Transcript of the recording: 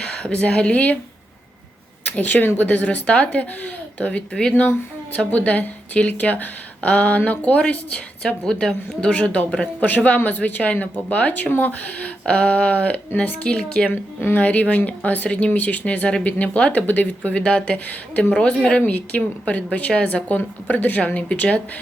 Взагалі, якщо він буде зростати, то відповідно це буде тільки на користь, це буде дуже добре. Поживемо, звичайно, побачимо, наскільки рівень середньомісячної заробітної плати буде відповідати тим розмірам, які передбачає закон про державний бюджет.